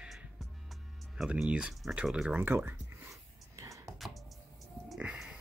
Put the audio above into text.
How the knees are totally the wrong color.